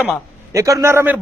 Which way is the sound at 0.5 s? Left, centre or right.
Right.